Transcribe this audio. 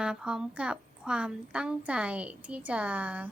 พร้อมกับความตั้งใจที่จะ